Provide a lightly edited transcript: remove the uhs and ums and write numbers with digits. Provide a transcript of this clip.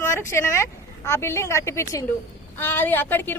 మరుక్షణమే ఆ బిల్డింగ్ కట్టిపించిండు. అది అక్కడికి.